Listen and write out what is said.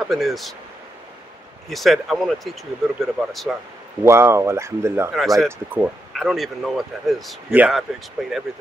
Happened is, he said, "I want to teach you a little bit about Islam." Wow, alhamdulillah, right And I said, to the core. "I don't even know what that is. You're going to have to explain everything.